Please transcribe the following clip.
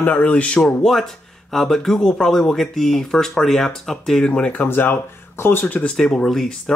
I'm not really sure what, but Google probably will get the first-party apps updated when it comes out closer to the stable release. They're